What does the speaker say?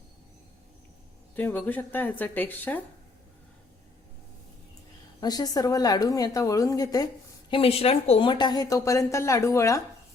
तुम्ही बघू शकता ह्याचं टेक्स्चर. असे सर्व लाडू मी आता वळून घेते. हे मिश्रण कोमट आहे तोपर्यंत लाडू वळा.